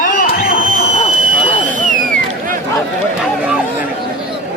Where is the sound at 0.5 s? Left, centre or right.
Right.